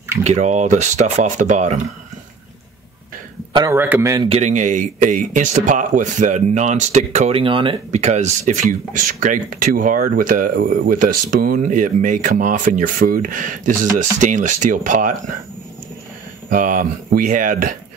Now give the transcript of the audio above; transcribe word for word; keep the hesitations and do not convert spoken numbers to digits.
Get all the stuff off the bottom. I don't recommend getting a, a Instant Pot with the non-stick coating on it, because if you scrape too hard with a with a spoon, it may come off in your food. This is a stainless steel pot. Um, we had